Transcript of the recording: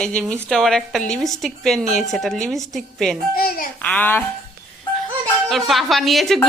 এই যে মিস্টার আবার একটা লিপস্টিক পেন নিয়েছে, একটা লিপস্টিক পেন। আর ওর পাপা নিয়েছে।